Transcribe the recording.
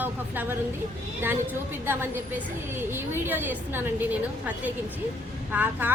ఒక ఫ్లవర్ ఉంది, దాన్ని చూపిద్దామని చెప్పేసి ఈ వీడియో చేస్తున్నానండి నేను ప్రత్యేకించి. ఆ.